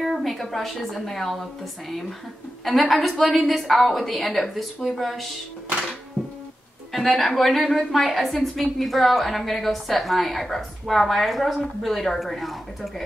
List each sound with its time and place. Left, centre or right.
0.2 s a woman's voice: centre
6.2 s music: right
6.9 s a woman's voice: centre